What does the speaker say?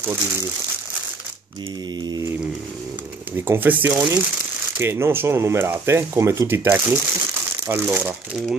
Di confezioni che non sono numerate come tutti i Technic. Allora,